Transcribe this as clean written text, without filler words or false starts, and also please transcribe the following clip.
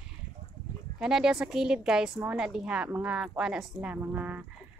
Kana diha sa kilid guys, mao na diha mga kuan na sila, mga.